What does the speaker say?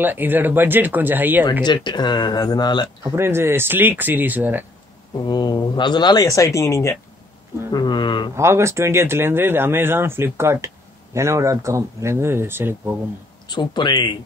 இதோட பட்ஜெட் கொஞ்சம் ஹையா இருக்கு. பட்ஜெட் அதனால. அப்புறம் இது ஸ்லீக் சீரிஸ் வேற. ஓ, அதனால எஸ் ஆயிட்டீங்க நீங்க. ஆகஸ்ட் 20th இது அமேசான், ஃப்ளிப்கார்ட், lenovo.com சேலுக்கு போகும். சூப்பரே.